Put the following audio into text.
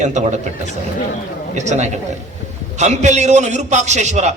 ಅಂತ ಒಡಪೆಟ್ಟ ಸರ್. ಎಷ್ಟು ಚೆನ್ನಾಗಿ ಹೇಳ್ತಾರೆ. ಹಂಪಿಯಲ್ಲಿ ಇರುವನು ವಿರೂಪಾಕ್ಷೇಶ್ವರ.